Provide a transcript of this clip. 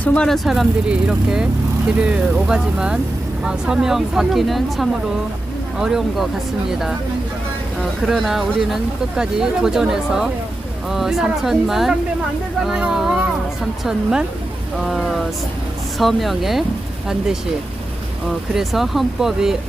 수많은 사람들이 이렇게 길을 오가지만 서명 받기는 참으로 어려운 것 같습니다. 그러나 우리는 끝까지 도전해서 3천만 서명에 반드시 그래서 헌법이.